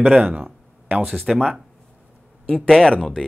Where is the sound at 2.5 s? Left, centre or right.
Centre.